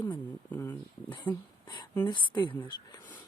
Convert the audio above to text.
Не встигнеш.